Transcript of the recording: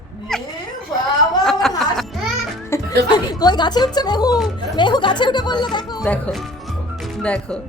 কই গাছে উঠছে মেহু, মেহু গাছে উঠে পড়লো, দেখো দেখো দেখো।